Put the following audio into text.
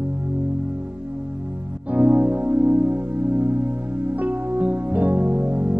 (no speech)